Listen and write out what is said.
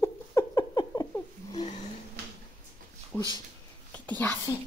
Uy, ¿qué te hace?